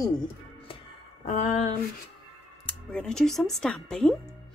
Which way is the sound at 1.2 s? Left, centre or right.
Left.